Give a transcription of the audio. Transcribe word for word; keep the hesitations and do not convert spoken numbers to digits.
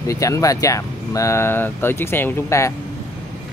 để tránh va chạm tới chiếc xe của chúng ta.